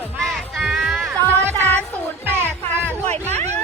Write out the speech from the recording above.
8จ้า จอจาน08ค่ะสวยมาก